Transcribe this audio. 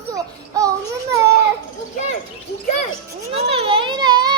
아, 엉놈매. 오케이, 오케이. 엉놈매 왜 이래?